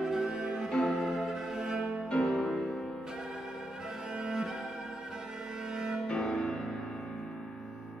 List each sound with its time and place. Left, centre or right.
0.0 s music: centre
2.0 s music: centre
2.5 s music: centre
4.2 s cello: centre
6.0 s music: centre